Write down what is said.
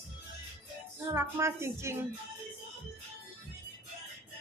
น่ารักมากจริงๆ